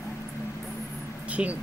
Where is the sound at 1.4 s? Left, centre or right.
Centre.